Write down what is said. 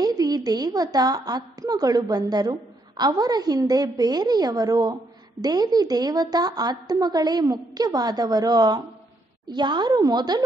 ದೇವಿ ದೇವತಾ ಆತ್ಮಗಳು ಬಂದರು, ಅವರ ಹಿಂದೆ ಬೇರೆಯವರು. ದೇವಿ ದೇವತಾ ಆತ್ಮಗಳೇ ಮುಖ್ಯವಾದವರು. ಯಾರು ಮೊದಲು